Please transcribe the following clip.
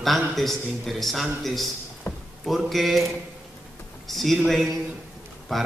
Importantes e interesantes porque sirven para